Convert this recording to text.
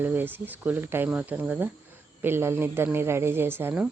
వేసి స్కూల్కి టైం అవుతుంది కదా, పిల్లల్ని ఇద్దరిని రెడీ చేశాను.